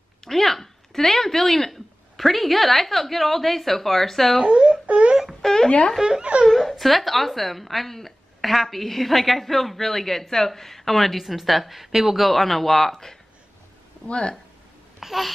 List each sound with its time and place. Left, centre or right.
0.2 s a sound: centre
1.7 s a woman's voice: centre
4.6 s a sound: right
5.4 s a sound: centre
6.0 s speech: right
6.7 s a woman's voice: centre
12.3 s speech: centre
14.0 s speech: left
15.0 s babbling: centre